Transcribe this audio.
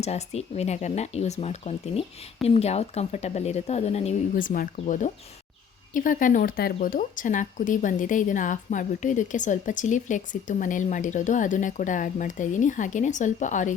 ಜಾಸ್ತಿ ವಿನೆಗರ್ನ ಯೂಸ್ ಮಾಡ್ಕೊತೀನಿ. ನಿಮ್ಗೆ ಯಾವ್ದು ಕಂಫರ್ಟಬಲ್ ಇರುತ್ತೋ ಅದನ್ನು ನೀವು ಯೂಸ್ ಮಾಡ್ಕೋಬೋದು. ಇವಾಗ ನೋಡ್ತಾ ಇರ್ಬೋದು, ಚೆನ್ನಾಗಿ ಕುದಿ ಬಂದಿದೆ. ಇದನ್ನು ಆಫ್ ಮಾಡಿಬಿಟ್ಟು ಇದಕ್ಕೆ ಸ್ವಲ್ಪ ಚಿಲ್ಲಿ ಫ್ಲೇಕ್ಸ್ ಇತ್ತು ಮನೇಲಿ ಮಾಡಿರೋದು, ಅದನ್ನು ಕೂಡ ಆ್ಯಡ್ ಮಾಡ್ತಾಯಿದ್ದೀನಿ. ಹಾಗೆಯೇ ಸ್ವಲ್ಪ.